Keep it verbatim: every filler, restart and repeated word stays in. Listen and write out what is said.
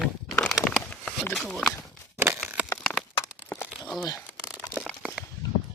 Отака от. Але.